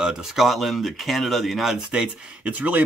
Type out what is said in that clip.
to Scotland, to Canada, the United States. It's really